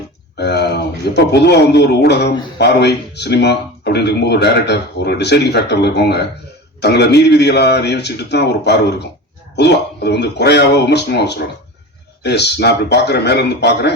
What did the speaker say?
எப்போ பொதுவாக வந்து ஒரு ஊடகம், பார்வை, சினிமா அப்படின்னு இருக்கும்போது ஒரு டைரக்டர் ஒரு டிசைடிங் ஃபேக்டரில் இருக்கவங்க தங்களை நீதிபதிகளாக நியமிச்சுக்கிட்டு தான் ஒரு பார்வை இருக்கும் பொதுவாக. அது வந்து குறையாவோ விமர்சனமாக சொல்லணும். எஸ், நான் அப்படி பார்க்குறேன், மேலேருந்து பார்க்குறேன்.